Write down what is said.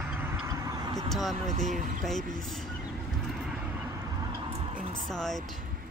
At the time with their babies inside.